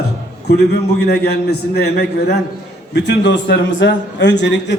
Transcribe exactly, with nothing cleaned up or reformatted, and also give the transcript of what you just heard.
Kulübün bugüne gelmesinde emek veren bütün dostlarımıza öncelikle